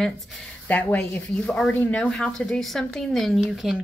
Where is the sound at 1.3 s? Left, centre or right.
Centre.